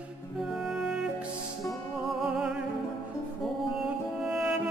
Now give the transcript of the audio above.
Exile forever.